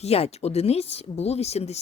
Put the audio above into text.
5 одиниць Blue.